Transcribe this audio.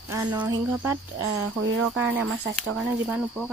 নৰসিংহ পাত শৰীৰৰ কাৰণে, আমাৰ স্বাস্থ্যৰ কাৰণে যিমান উপকাৰী।